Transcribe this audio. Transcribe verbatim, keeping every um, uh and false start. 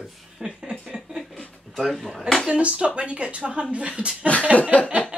I don't mind. Are you going to stop when you get to a hundred?